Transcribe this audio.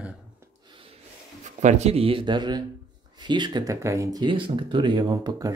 В квартире есть даже фишка такая интересная, которую я вам покажу.